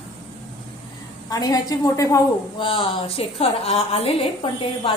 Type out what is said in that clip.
आणि ह्याचे मोठे भाऊ शेखर आलेले, पण ते.